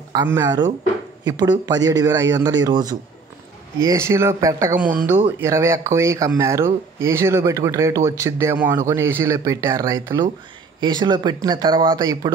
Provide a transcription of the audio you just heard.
అమ్మారు. ఇప్పుడు 17,500 ఈరోజు. ఏసీలో పెట్టకముందు 21,000కి అమ్మారు. ఏసీలో పెట్టుకుంటే రేటు వచ్చిద్దేమో అనుకుని ఏసీలో పెట్టారు రైతులు. ఏసీలో పెట్టిన తర్వాత ఇప్పుడు.